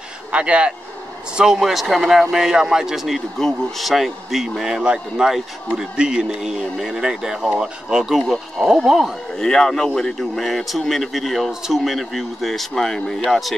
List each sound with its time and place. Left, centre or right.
0.3 s speech: centre
3.3 s speech: centre
9.4 s speech: centre